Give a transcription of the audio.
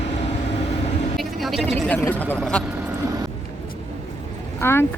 Ang.